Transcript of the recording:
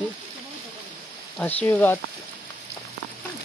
足湯があって。